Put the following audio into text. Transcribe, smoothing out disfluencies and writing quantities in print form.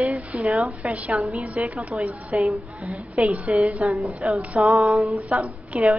You know, fresh young music, not always the same faces and old songs. Some, you know,